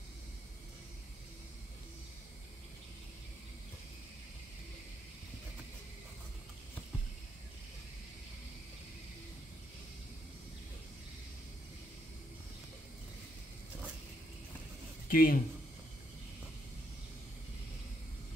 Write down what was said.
Chuyên.